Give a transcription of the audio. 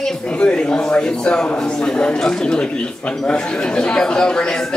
Pudding, boy, it's over. She comes over and has.